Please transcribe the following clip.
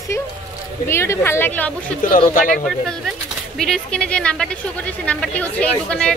ভিডিওটি ভালো লাগলে অবশ্যই দ্রুত অর্ডার করে ফেলবেন। ভিডিও স্ক্রিনে যে নাম্বারটি শো করছে সেই নাম্বারটি হচ্ছে এই দোকানের।